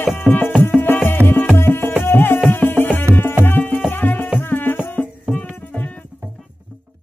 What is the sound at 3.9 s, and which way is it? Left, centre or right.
Music, left.